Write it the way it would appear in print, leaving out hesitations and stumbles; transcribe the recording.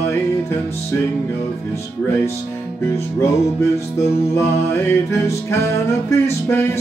And sing of his grace, whose robe is the light, whose canopy space.